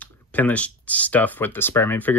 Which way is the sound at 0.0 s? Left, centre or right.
Centre.